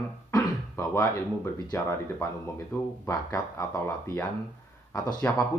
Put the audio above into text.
Bahwa ilmu berbicara di depan umum itu bakat atau latihan, atau siapapun.